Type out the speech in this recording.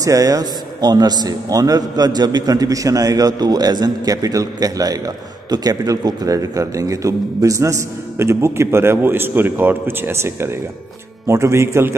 से आया? ऑनर से। ऑनर का जब भी कंट्रीब्यूशन आएगा तो वो as an capital कहलाएगा, तो कैपिटल को क्रेडिट कर देंगे। तो बिजनेस का जो बुक कीपर है वो इसको रिकॉर्ड कुछ ऐसे करेगा। मोटर व्हीकल का।